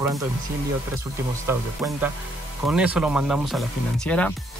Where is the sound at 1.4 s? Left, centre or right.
Centre.